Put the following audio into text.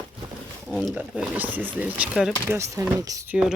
Onu da böyle sizlere çıkarıp göstermek istiyorum.